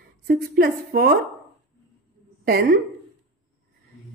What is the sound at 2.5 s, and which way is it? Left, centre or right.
Speech, right.